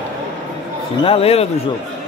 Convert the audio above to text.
Finaleira do jogo.